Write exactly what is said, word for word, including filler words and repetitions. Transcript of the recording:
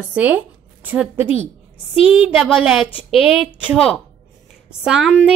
से छतरी, C double H A छ। सामने।